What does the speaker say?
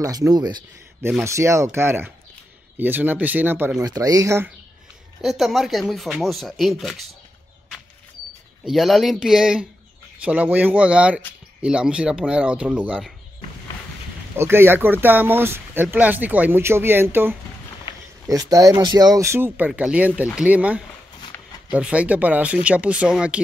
Las nubes, demasiado cara. Y es una piscina para nuestra hija. Esta marca es muy famosa, Intex. Ya la limpié, solo la voy a enjuagar y la vamos a ir a poner a otro lugar. Ok, ya cortamos el plástico, hay mucho viento. Está demasiado súper caliente el clima. Perfecto para darse un chapuzón aquí.